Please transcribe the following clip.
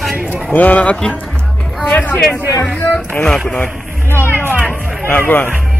You want an ackee? You not cook ackee? No, I don't want. Now go on.